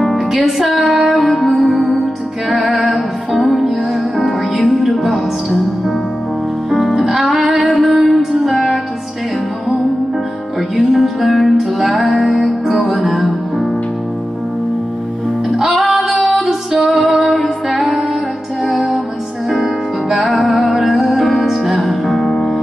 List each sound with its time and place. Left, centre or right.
0.0 s music: centre
0.4 s music: centre
4.2 s music: centre
7.0 s music: centre
10.9 s music: centre
15.5 s female singing: centre
16.9 s music: centre
20.1 s music: centre